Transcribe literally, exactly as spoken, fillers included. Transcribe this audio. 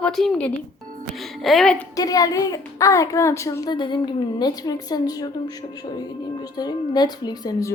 Kapatayım geleyim. Evet, geri geldik. Aa, ekran açıldı. Dediğim gibi Netflix'ten izliyordum. Şöyle şöyle gideyim göstereyim. Netflix'ten izliyordum.